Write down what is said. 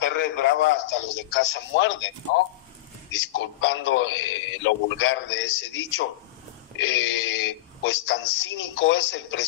Perra es brava, hasta los de casa muerden, ¿no? Disculpando lo vulgar de ese dicho. Pues tan cínico es el presidente.